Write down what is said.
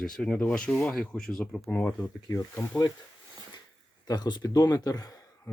Сьогодні до вашої уваги хочу запропонувати отакий от комплект. Тахоспідометр.